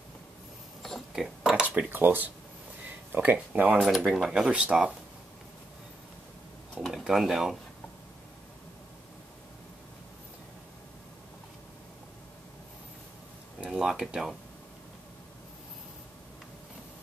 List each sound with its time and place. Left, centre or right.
0.8 s a sound: centre
1.9 s speech: right
3.8 s speech: centre
4.3 s speech: centre
6.9 s speech: centre
13.6 s a sound: centre